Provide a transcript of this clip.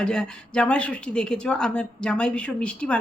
জামাই ষষ্ঠী দেখেছো, আমার জামাই ভীষণ মিষ্টি ভালো।